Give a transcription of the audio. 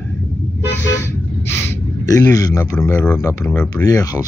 Или же, например, вот, например, приехал.